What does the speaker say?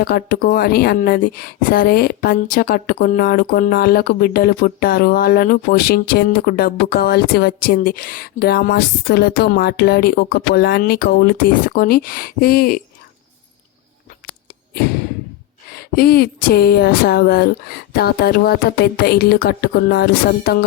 కట్టుకో అని అన్నది. సరే పంచ కట్టుకున్నాడు. కొన్నాళ్లకు బిడ్డలు పుట్టారు. వాళ్ళను పోషించేందుకు డబ్బు కావాల్సి వచ్చింది. గ్రామస్తులతో మాట్లాడి ఒక పొలాన్ని కౌలు తీసుకొని చేయసాగారు. ఆ తర్వాత పెద్ద ఇల్లు కట్టుకున్నారు. సొంతంగా.